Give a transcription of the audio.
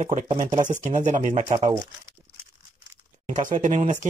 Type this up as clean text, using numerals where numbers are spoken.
Correctamente las esquinas de la misma capa U. En caso de tener una esquina